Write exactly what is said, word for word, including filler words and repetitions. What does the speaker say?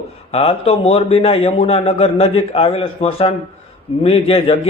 હાલ તો મોરબીના યમુનાનગર નજીક આવેલ સ્મશાનની જે જગ્યા.